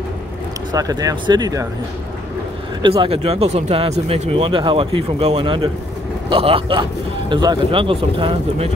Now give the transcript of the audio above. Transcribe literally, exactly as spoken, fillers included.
It's like a damn city down here. It's like a jungle sometimes. It makes me wonder how I keep from going under. It's like a jungle sometimes. It makes